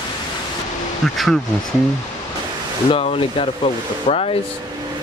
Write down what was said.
You tripping, fool. You know I only gotta fuck with the fries.